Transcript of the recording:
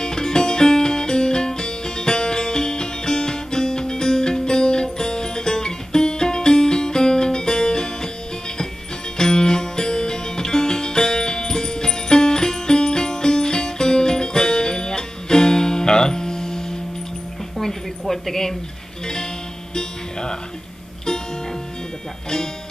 Huh? I'm going to record the game. Yeah. Okay, look at that funny.